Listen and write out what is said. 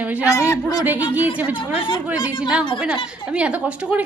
আমি পুরো রেগে গিয়েছি, আমি ঝগড়া শুরু করে দিয়েছি, না হবে না, আমি এত কষ্ট করে।